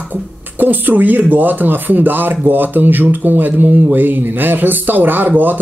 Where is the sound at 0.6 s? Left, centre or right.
Right.